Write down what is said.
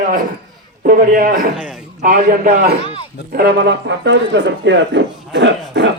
तो गड्या आज यंदा जरा मला पातळ दिसला सत्यात.